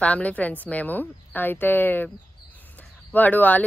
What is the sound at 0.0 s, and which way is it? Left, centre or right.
Speech, left.